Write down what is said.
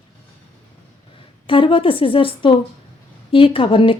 తర్వాత సిజర్స్తో ఈ కవర్ని.